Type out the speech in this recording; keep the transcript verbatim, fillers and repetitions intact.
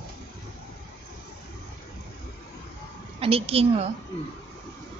อันนี้กิ้งเหรอ อืม